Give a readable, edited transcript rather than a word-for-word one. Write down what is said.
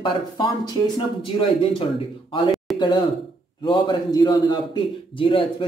Perform చేసినప్పుడు zero అయితే చూడండి. ఆల్రెడీ ఇక్కడ రో ఆపరేషన్ జీరో ఉంది కాబట్టి జీరో.